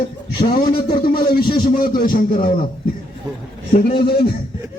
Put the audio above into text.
श्रावणात तर तुम्हाला विशेष महत्व आहे शंकररावला. सगळेजण.